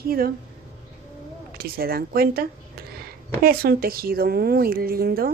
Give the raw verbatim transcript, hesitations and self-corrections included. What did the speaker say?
Tejido. Si se dan cuenta, es un tejido muy lindo.